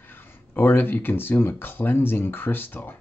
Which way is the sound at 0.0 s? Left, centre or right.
Left.